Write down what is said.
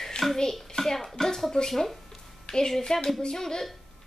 Je vais faire d'autres potions. Et je vais faire des potions de...